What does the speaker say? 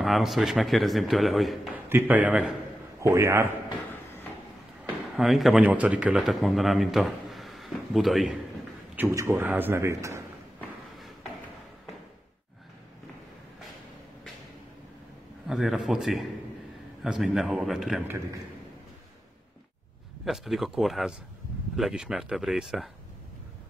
Háromszor is megkérdezném tőle, hogy tippelje meg, hol jár. Hát inkább a 8. kerületet mondanám, mint a budai csúcskórház nevét. Azért a foci, ez mindenhova betüremkedik. Ez pedig a kórház legismertebb része.